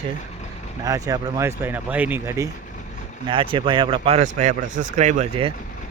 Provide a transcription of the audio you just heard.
છે. ને આ છે આપણે મહેશભાઈના ભાઈની ગાડી. અને આ છે ભાઈ આપણા પારસભાઈ, આપણા સબસ્ક્રાઈબર છે.